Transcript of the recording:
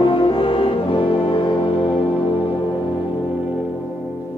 (no speech)